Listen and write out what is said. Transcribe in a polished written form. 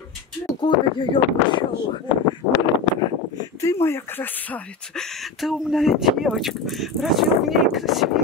Года я ее обучала. Ты моя красавица, ты умная девочка. Разве умнее и красивее?